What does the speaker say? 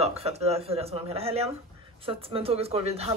För att vi har firat honom hela helgen. Så att, men tåget går vid halv.